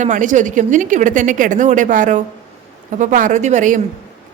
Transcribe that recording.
മണി ചോദിക്കും, നിനക്കിവിടെ തന്നെ കിടന്നുകൂടെ പാറോ? അപ്പോൾ പാർവതി പറയും,